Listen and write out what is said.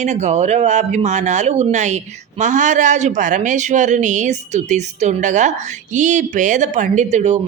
గౌరవాభిమానాలు ఉన్నాయి. మహారాజు పరమేశ్వరుని స్తుతిస్తుండగా ఈ పేద పండితుడు